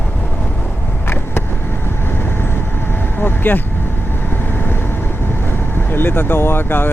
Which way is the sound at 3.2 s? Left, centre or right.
Left.